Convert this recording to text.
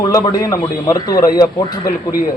உள்ளபடியே நம்முடைய மருத்துவர் ஐயா போற்றுதலுக்குரிய.